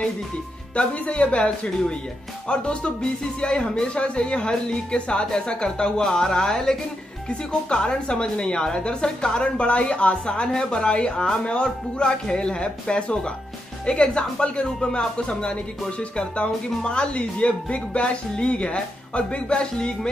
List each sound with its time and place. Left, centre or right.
0.9 s speech: left
9.6 s speech: left